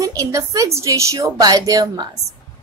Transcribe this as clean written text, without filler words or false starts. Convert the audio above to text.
In the fixed ratio by their mass.